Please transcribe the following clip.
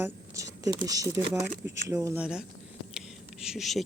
Çift tebeşiri var üçlü olarak. Şu şekilde.